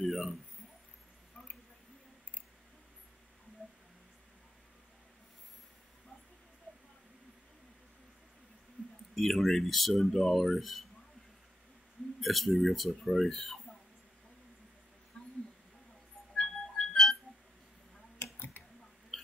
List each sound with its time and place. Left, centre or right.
0.0 s a sound: centre
9.1 s speech: centre
12.2 s speech: centre
15.2 s a sound: centre
16.3 s music: centre
18.2 s clicking: left